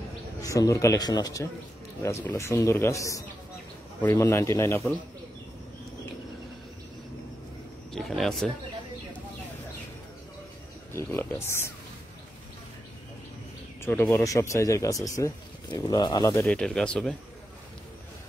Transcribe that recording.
সুন্দর কালেকশন আসছে গাছগুলো, সুন্দর গাছ, হরিমন 99 আপেল যেখানে আছে এগুলো গাছ, ছোট বড় সব সাইজের গাছ আছে। এগুলো আলাদা রেটের গাছ হবে।